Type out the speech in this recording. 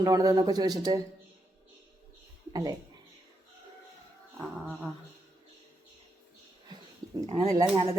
കൊണ്ടുപോകണതെന്നൊക്കെ ചോദിച്ചിട്ട് അല്ലേ? ആ, അങ്ങനെയല്ല, ഞാനത്.